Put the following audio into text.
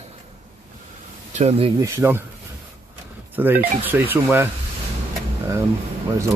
Turn the ignition on. So there you should see somewhere, where's the